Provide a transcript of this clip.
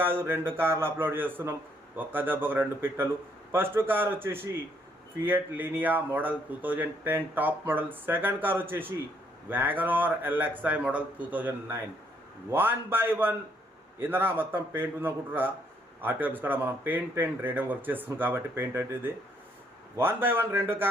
కాదు, రెండు కార్లు అప్లోడ్ చేస్తున్నాం. ఒక్క దెబ్బకు రెండు పిట్టలు. ఫస్ట్ కార్ వచ్చేసి Fiat Linea, model 2010, top model. Second car వచ్చేసి WagonR LXI, model 2009. One by one. ఏందన్నా మొత్తం పెయింట్ ఉందనుకుంటురా? ఆర్టీఓ ఆఫీస్ కాడ మనం paint and radium work చేస్తాం కాబట్టి పెయింట్ అంటే ఇది. One by one రెండు.